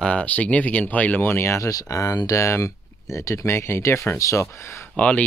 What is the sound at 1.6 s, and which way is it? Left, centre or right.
Speech, left.